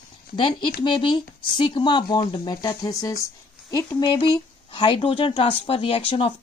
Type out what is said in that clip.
Then it may be sigma bond metathesis. It may be hydrogen transfer reaction of